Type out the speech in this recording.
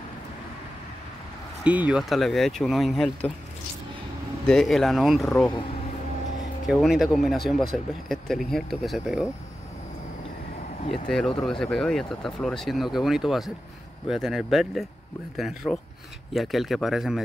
Y yo hasta le había hecho unos injertos de el anón rojo. Qué bonita combinación va a ser, ¿ves? Este es el injerto que se pegó. Y este es el otro que se pegó y hasta está floreciendo. Qué bonito va a ser. Voy a tener verde, voy a tener rojo y aquel que parece medio.